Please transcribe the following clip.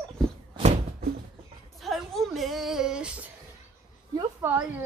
Total miss. You're fired.